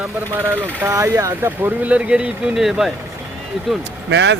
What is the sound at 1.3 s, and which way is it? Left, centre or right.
Speech, right.